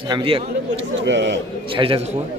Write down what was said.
محمد ياك؟ شحال جات أخويا؟